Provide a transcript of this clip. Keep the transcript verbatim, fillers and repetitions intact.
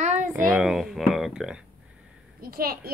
Well, okay. You can't.